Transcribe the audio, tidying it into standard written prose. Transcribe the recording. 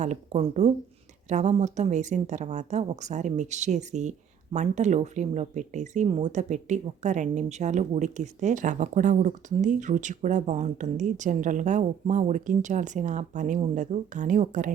కలుపుకుంటూ రవ మొత్తం వేసిన తర్వాత ఒకసారి మిక్స్ చేసి మంట లో ఫ్లేమ్లో పెట్టేసి మూత పెట్టి ఒక్క 2 నిమిషాలు ఉడికిస్తే రవ కూడా ఉడుకుతుంది, రుచి కూడా బాగుంటుంది. జనరల్గా ఉప్మా ఉడికించాల్సిన పని ఉండదు, కానీ ఒక 2